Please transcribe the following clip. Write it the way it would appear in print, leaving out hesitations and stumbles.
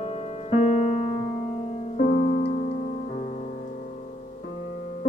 (no speech)